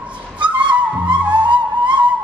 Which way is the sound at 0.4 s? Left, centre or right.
Right.